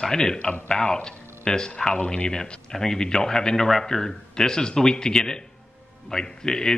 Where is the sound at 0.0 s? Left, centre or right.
Centre.